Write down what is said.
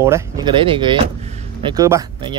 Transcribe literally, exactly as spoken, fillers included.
Đấy, những cái đấy thì cái, cái cơ bản anh.